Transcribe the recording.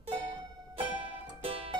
(no speech)